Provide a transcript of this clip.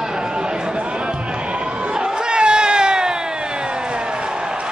Sì!